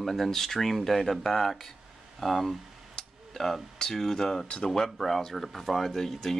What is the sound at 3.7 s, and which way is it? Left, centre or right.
Speech, centre.